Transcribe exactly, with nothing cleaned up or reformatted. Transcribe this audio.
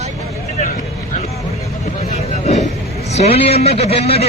సోనియమ్మకు జన్మదిన.